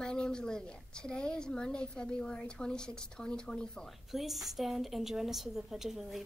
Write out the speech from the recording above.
My name's Olivia. Today is Monday, February 26, 2024. Please stand and join us for the Pledge of Allegiance.